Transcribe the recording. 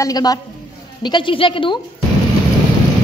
निकल बाहर, निकल, चीज लेके दूं।